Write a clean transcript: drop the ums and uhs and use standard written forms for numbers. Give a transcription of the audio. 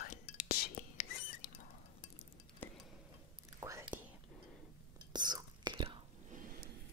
Dolcissimo, quasi di zucchero.